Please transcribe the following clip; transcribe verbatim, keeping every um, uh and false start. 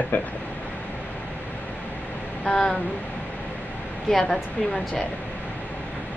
Um, yeah, that's pretty much it.